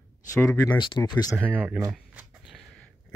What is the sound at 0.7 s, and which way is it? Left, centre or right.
Speech, left.